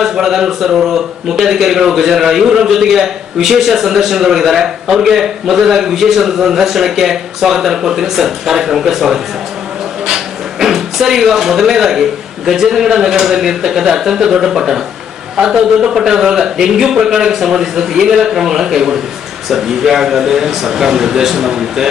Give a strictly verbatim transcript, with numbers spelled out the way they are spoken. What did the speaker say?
Balaganur sir ಅವರು, ಮುಖ್ಯಾಧಿಕಾರಿಗಳು ಗಜೇಂದ್ರ, ಇವರು ನಮ್ಮ ಜೊತೆಗೆ ವಿಶೇಷ ಸಂದರ್ಶನದೊಳಗಿದ್ದಾರೆ. ಅವ್ರಿಗೆ ಮೊದಲದಾಗಿ ವಿಶೇಷ ಸಂದರ್ಶನಕ್ಕೆ ಸ್ವಾಗತ ಕೊಡ್ತೀನಿ ಸರ್. ಕಾರ್ಯಕ್ರಮಕ್ಕೆ ಸ್ವಾಗತ ಸರ್. ಸರ್, ಈಗ ಮೊದಲನೇದಾಗಿ ಗಜೇಂದ್ರಗಡ ನಗರದಲ್ಲಿ ಇರ್ತಕ್ಕಂಥ ಅತ್ಯಂತ ದೊಡ್ಡ ಪಟ್ಟಣ, ಅಂತ ದೊಡ್ಡ ಪಟ್ಟಣದೊಳಗೆ ಡೆಂಗ್ಯೂ ಪ್ರಕರಣಕ್ಕೆ ಸಂಬಂಧಿಸಿದಂತೆ ಏನೆಲ್ಲ ಕ್ರಮಗಳನ್ನು ಕೈಗೊಂಡಿದ್ದೀರಿ? ಸರ್, ಈಗಾಗಲೇ ಸರ್ಕಾರ ನಿರ್ದೇಶನದಂತೆ.